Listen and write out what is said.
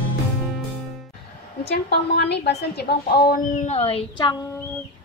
អញ្ចឹងពងមាន់នេះបើសិនជាបងប្អូនចង់